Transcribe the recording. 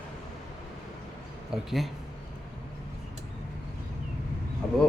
Okay, അപ്പോൾ.